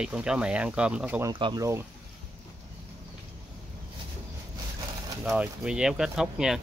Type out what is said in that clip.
Con chó mẹ ăn cơm nó cũng ăn cơm luôn. Rồi video kết thúc nha.